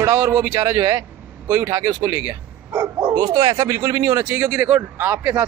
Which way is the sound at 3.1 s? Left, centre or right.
Right.